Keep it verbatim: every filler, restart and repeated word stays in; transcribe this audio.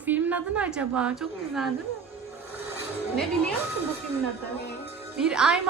Filmin adı ne acaba? Çok güzel, değil mi? Ne biliyor musun bu filmin adı? Bir Ay.